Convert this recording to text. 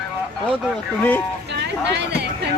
हो, तुम्ही? नाही.